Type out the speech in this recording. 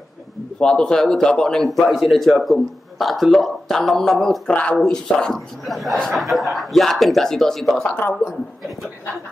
Suatu sewu dakok ning bak isine jagung. Tak delok cah nom-nom iku krawu iso. Yakin gak sitok-sitok sak krawukan.